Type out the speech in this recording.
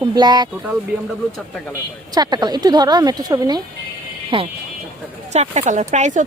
Black. Total BMW চারটা colour হয়। চারটা কালার। একটু ধরো, আমি একটা ছবি নেই। হ্যাঁ, চারটা কালার। প্রাইস।